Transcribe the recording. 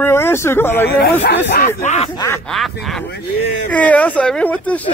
Real issue. I'm like, man, what's this shit? Yeah, I was like, man, what this shit?